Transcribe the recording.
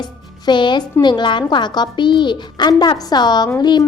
Face 1 ล้านกว่าก๊อปปี้ อันดับ 2 ริม